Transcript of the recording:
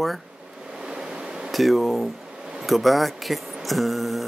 To go back.